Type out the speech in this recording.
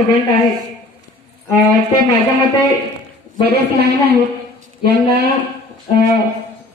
Student आहेत, ते माझ्या मते बरेच लहान आहेत. यांना.